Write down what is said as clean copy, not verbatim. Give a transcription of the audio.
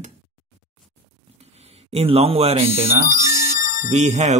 In long wire antenna, we have